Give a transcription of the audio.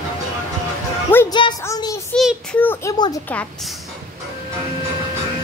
We just only see two emoji cats.